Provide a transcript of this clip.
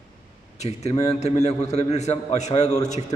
Çektirme yöntemiyle kurtarabilirsem aşağıya doğru çektirme.